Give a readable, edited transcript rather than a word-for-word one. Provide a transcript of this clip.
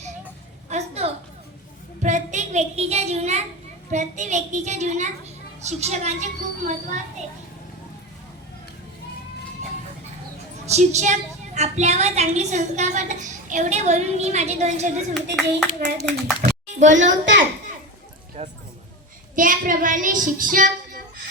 असतो. प्रत्येक व्यक्तीच्या जीवनात शिक्षकांचे खूप महत्त्व असते. शिक्षक आपल्यावर चांगले संस्कार करतात. एवढे बोलून मी माझे दोन शब्द संपवते. जय हिंद, भारत, धन्यवाद. बनवतात. त्याप्रमाणे शिक्षक.